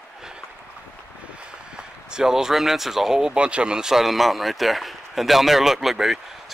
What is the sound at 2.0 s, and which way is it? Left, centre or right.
Speech, centre.